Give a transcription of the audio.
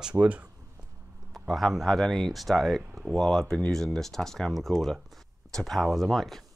Wood, I haven't had any static while I've been using this Tascam recorder to power the mic.